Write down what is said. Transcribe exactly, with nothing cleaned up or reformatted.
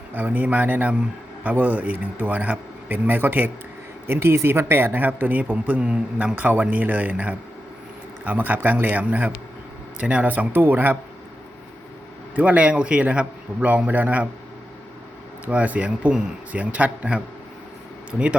วันนี้มาแนะนำ power อีกหนึ่งตัวนะครับ เป็น Microtech เอ็น ที สี่พันแปดร้อย นะครับ ตัวนี้ผมเพิ่งนำเข้าวันนี้เลยนะครับ เอามาขับกลางแหลมนะครับ channel ละสองตู้นะครับ ถือว่าแรงโอเคเลยครับ ผมลองไปแล้วนะครับ ว่าเสียงพุ่งเสียงชัดนะครับ ตัวนี้ต่อ